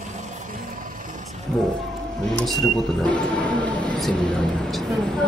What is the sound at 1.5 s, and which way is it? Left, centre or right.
Speech, centre.